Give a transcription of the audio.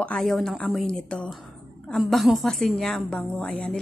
Ayaw ng amoy nito. Ang bango kasi niya, ang bango. Ayan.